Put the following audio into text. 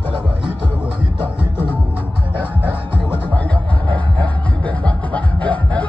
Talaba, itolobo, ita, itolobo.